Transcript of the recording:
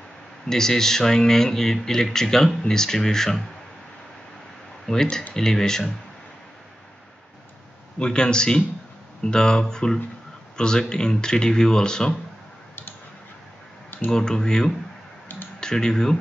This is showing main electrical distribution with elevation. We can see the full project in 3D view also. Go to view, 3D view.